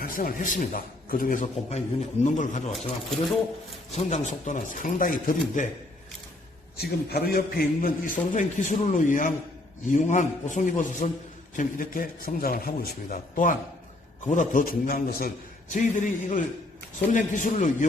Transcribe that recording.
발생을 했습니다. 그 중에서 곰팡이균이 없는 걸 가져왔지만 그래도 성장 속도는 상당히 더딘데 지금 바로 옆에 있는 이 소로젠 기술로 이용한 꽃송이버섯은 지금 이렇게 성장을 하고 있습니다. 또한 그보다 더 중요한 것은 저희들이 이걸 소로젠 기술로